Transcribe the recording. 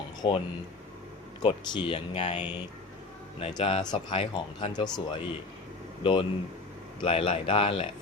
คน กดขี่ยังไง ไหนจะสะใภ้ของท่านเจ้าสัวอีก โดน หลายๆด้านแหละ